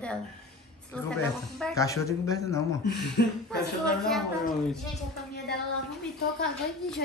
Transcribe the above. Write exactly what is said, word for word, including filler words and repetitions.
Dela. Você falou que ia dar uma coberta. Cachorro tem coberta não, mano. Mas você falou que ia dar... Gente, a caminha dela, ela vomitou, cagou e mijou.